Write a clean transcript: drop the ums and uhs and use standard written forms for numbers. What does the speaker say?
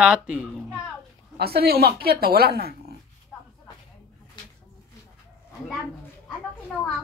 Ate. Asan na yung umakyat na? Wala na. Ano kinuha?